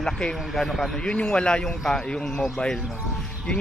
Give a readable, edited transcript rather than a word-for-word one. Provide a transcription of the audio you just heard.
Laki kung gaano kano. Yun yung wala yung mobile, no. Yun.